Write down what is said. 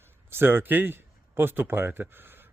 Все окей, поступаєте.